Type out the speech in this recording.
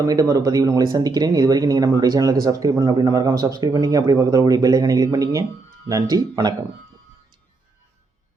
மீண்டும் ஒரு பதிவில் உங்களை சந்திக்கிறேன். இது வரைக்கும் நீங்கள் நம்மளுடைய சேனலுக்கு சப்ஸ்கிரைப் பண்ணல அப்படின்னா மறக்காம சப்ஸ்கிரைப் பண்ணிங்க. அப்படி பக்கத்தில் கூடிய பெல் ஐக்கானை கிளிக் பண்ணிக்கங்க. நன்றி, வணக்கம்.